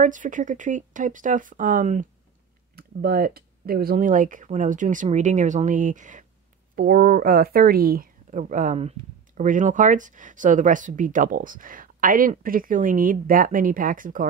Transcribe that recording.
For trick or treat type stuff, but there was only, like, when I was doing some reading, there was only 30 original cards, so the rest would be doubles. I didn't particularly need that many packs of cards.